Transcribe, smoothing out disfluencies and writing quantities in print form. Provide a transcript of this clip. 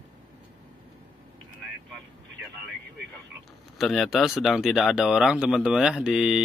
Ternyata sedang tidak ada orang teman-teman ya di